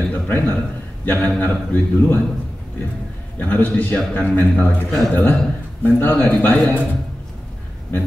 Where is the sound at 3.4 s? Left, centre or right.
Left.